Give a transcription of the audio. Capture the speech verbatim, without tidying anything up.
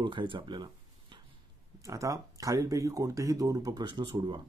ओळखायचं आपल्याला. आता खालीलपैकी कोणतेही दोन उपप्रश्न सोडवा.